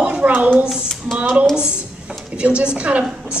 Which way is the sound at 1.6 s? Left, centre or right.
Centre.